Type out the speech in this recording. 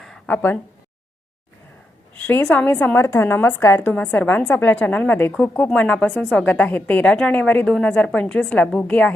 आपण श्री स्वामी समर्थ. नमस्कार, तुम्हा सर्वांचं आपल्या चॅनलमध्ये खूप खूप मनापासून स्वागत आहे. 13 जानेवारी 2025ला भोगी आहे.